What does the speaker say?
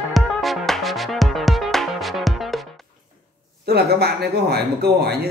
Tức là các bạn ấy có hỏi một câu hỏi như.